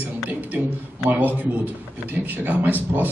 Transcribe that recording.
Eu não tenho que ter um maior que o outro. Eu tenho que chegar mais próximo.